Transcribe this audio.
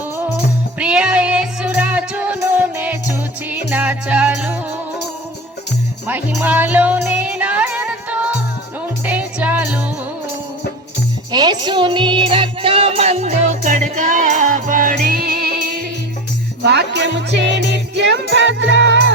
ప్రియ యేసురాజును నే చూచిన చాలు, మహిమలోనే నాయనతో నుంటే చాలు. యేసుని రక్తమందు కడగబడి వాక్యము చే నిత్యం భద్ర.